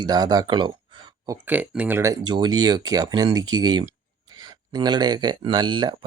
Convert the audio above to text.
ദാതാക്കളോ ഒക്കെ നിങ്ങളുടെ ജോലിയെയൊക്കെ അഭിനന്ദിക്കുകയും നിങ്ങളുടെയൊക്കെ നല്ല.